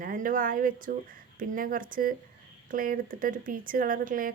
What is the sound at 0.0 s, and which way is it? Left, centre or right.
Speech, right.